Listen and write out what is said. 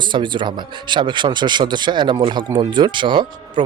মোস্তাফিজুর রহমান, সাবেক সংসদ সদস্য এনামুল হক মঞ্জুর সহ।